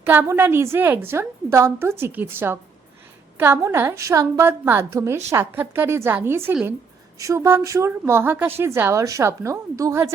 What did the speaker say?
কামনা নিজে একজন দন্ত চিকিৎসক। কামনা সংবাদ মাধ্যমের সাক্ষাৎকারে জানিয়েছিলেন, শুভাংশুর মহাকাশে যাওয়ার স্বপ্ন 2000।